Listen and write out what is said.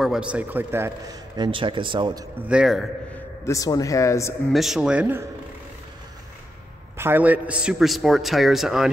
Our website, click that and check us out there. This one has Michelin Pilot Super Sport tires on.